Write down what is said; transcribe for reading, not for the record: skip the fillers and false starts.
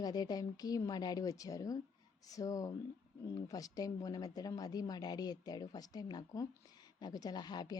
అదే టైంకి మా డాడీ వచ్చారు. So first time బోనం ఎత్తడం అది మా డాడీ ఎత్తాడు ఫస్ట్ టైం. నాకు చాలా హ్యాపీ.